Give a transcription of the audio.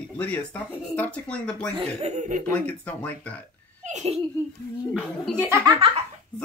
Lydia, stop tickling the blanket. Blankets don't like that.